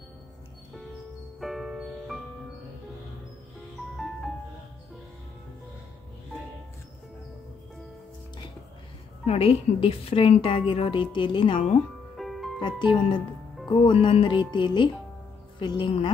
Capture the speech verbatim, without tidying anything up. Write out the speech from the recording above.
ನೋಡಿ, ಡಿಫ್ರೆಂಟ್ ಆಗಿರೋ ರೀತಿಯಲ್ಲಿ ನಾವು ಪ್ರತಿಯೊಂದಕ್ಕೂ ಒಂದೊಂದು ರೀತಿಯಲ್ಲಿ ಫಿಲ್ಲಿಂಗ್ನ.